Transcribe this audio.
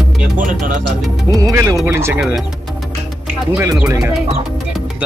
என் phone எடுத்தோடா sir. உங்க கையில் ஒரு கோழி இருந்துச்சு, எங்க அது? உங்க கையில் இருந்த கோழி எங்க?